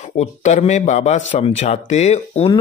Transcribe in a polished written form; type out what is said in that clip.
उत्तर में बाबा समझाते, उन